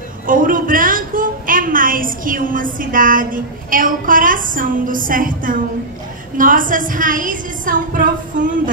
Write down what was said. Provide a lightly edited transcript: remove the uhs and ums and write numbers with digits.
Ouro Branco é mais que uma cidade, é o coração do sertão. Nossas raízes são profundas.